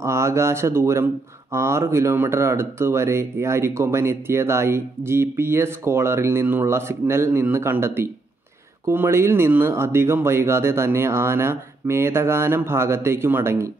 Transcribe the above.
ആകാശദൂരം 6 kilometre അടുത്ത് വരെ അരിക്കൊമ്പൻ എത്തിയതായി GPS കോളറിൽ നിന്നുള്ള സിഗ്നലിൽ നിന്ന് കണ്ടെത്തി. കുമളിയിൽ നിന്ന് അധികം വൈകാതെ തന്നെ ആന മേദകാനം ഭാഗത്തേക്കു മടങ്ങി.